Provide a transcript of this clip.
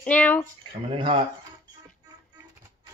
Now. Coming in hot.